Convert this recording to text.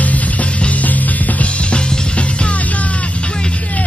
I'm not racist.